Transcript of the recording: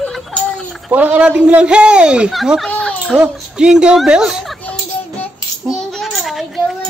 Parang karating mo lang, hey! Oh, oh, jingle bells. Jingle bells, jingle all the way.